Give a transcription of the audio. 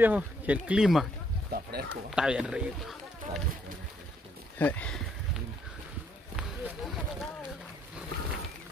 Viejo, que el clima está fresco. Está bien rico.